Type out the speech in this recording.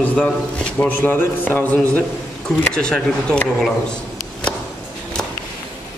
Bizdan boshladik. Sabzimizni kubikcha shaklida to'g'rab olamiz.